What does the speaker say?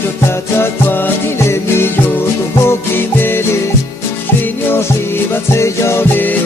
Chota tsakua tjinre miyo tojo kimere, xi ño xi batseyaore.